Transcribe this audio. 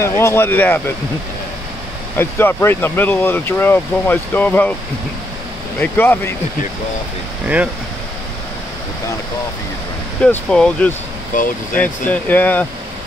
Won't let it happen. I stop right in the middle of the trail, pull my stove out, make coffee. Your coffee. Yeah. What kind of coffee you drink? Just Folgers. Folgers instant? Yeah.